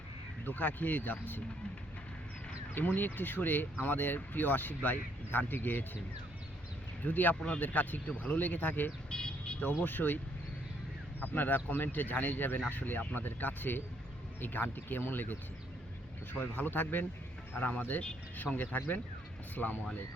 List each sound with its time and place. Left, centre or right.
0.4 s speech: left
2.7 s speech: left
7.0 s speech: left
9.0 s vehicle: centre
9.6 s speech: left
11.2 s speech: left